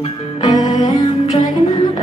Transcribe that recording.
I am dragging.